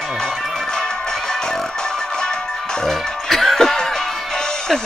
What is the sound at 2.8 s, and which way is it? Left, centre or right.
Music, centre.